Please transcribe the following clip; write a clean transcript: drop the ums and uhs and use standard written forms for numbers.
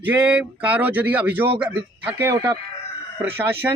যে কারো যদি অভিযোগ থাকে, ওটা প্রশাসন।